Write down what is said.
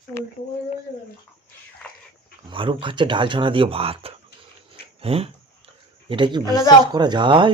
মারুফ খাচ্ছে ডাল ছানা দিয়ে ভাত। হ্যাঁ, এটা কি বিশ্বাস করা যায়?